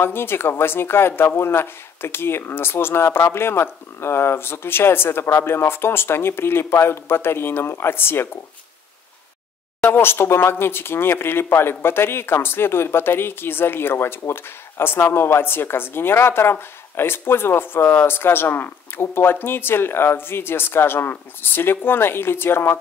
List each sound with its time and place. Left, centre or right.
0.0 s speech: left
9.8 s speech: left